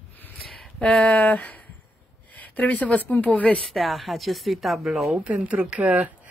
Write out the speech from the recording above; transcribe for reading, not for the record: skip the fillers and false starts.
Trebuie să vă spun povestea acestui tablou, pentru că